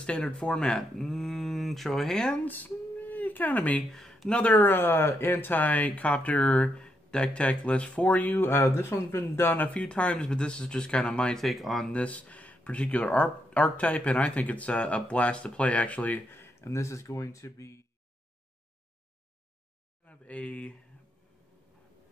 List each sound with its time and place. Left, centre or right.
0.0 s speech: centre
2.4 s speech: left
3.9 s speech: centre
4.3 s speech: left
4.6 s speech: left
9.8 s speech: centre
11.4 s speech: centre
11.9 s speech: left
20.1 s speech: left